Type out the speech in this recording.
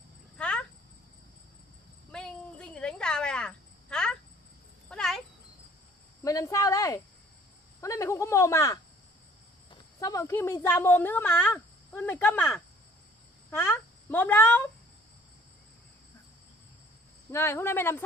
Hả? Mày rình để đánh già mày à? Hả? Con này. Mày làm sao đây? Hôm nay mày không có mồm à? Sao mà khi mình già mồm nữa mà? Hôm nay mày câm à? Hả? Mồm đâu? Này, hôm nay mày làm sao?